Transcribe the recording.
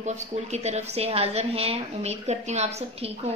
Of school की तरफ से हाजिर हैं। उम्मीद करती हूँ आप सब ठीक होंगे।